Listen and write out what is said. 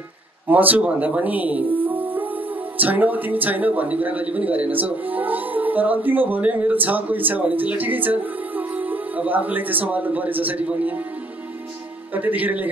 म छु भन्दा पनि छैनौ तिमी छैनौ भन्ने कुरा कहिले पनि गरेन। सो तर अन्तिममा भन्यो मेरो छ कोही छ भने चाहिँ ल ठिकै छ, अब आफूलाई चाहिँ सम्हाल्नु पऱ्यो जसरी पनि। र त्यतिखेर।